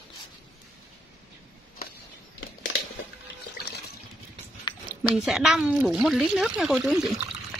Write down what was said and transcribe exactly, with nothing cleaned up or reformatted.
Mình sẽ đong đủ một lít nước nha cô chú anh chị.